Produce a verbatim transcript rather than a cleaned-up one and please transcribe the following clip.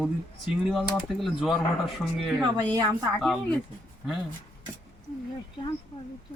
নদীর চিংড়ি মাছ মারতে গেলে জোয়ার ভাটার সঙ্গে বাবা, এই আম তো আগে হয়ে গেছে। হ্যাঁ।